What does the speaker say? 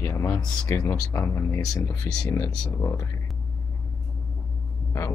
Día más que nos amanece en la oficina del Salvador G.